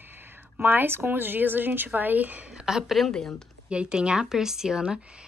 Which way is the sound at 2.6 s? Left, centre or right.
Centre.